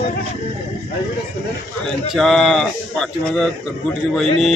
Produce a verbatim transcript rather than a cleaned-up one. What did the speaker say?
त्यांच्या पाठीमागं कलगुटगी वहिनी.